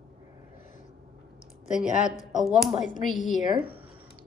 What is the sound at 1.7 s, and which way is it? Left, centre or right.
Speech, centre.